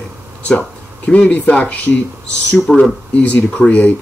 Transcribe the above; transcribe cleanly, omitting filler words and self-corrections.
So, community fact sheet, super easy to create.